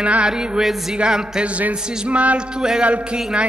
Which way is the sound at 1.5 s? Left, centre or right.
Right.